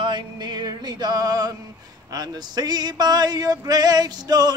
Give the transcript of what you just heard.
I'm nearly done. And I see by your gravestone.